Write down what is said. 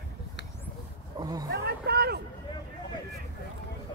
Oh.